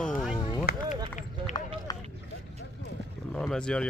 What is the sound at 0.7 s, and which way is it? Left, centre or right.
Speech, left.